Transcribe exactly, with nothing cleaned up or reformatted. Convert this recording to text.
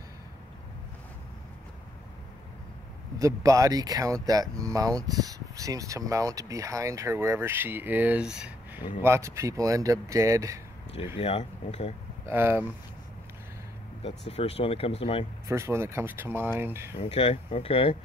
The body count that mounts, seems to mount behind her wherever she is. Mm-hmm. Lots of people end up dead. Yeah, okay. Um, That's the first one that comes to mind. First one that comes to mind. Okay, okay.